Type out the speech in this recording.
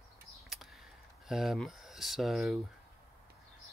So.